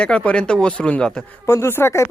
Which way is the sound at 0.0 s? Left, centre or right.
Centre.